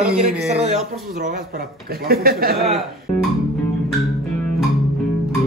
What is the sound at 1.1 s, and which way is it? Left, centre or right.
A man's voice, right.